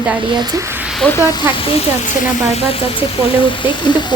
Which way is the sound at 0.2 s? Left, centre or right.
Right.